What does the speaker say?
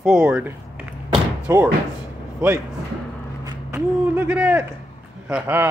Ford Taurus Flakes. Ooh, look at that. Haha.